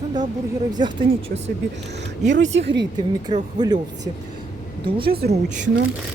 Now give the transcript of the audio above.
Ну да, бургери взяти, нічого собі. І розігріти в мікрохвильовці. Дуже зручно.